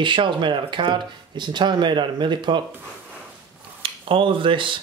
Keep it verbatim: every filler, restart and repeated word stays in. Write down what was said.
The shell's made out of card. It's entirely made out of milliput. All of this